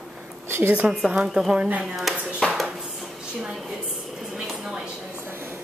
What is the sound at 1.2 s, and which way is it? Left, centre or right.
Speech, centre.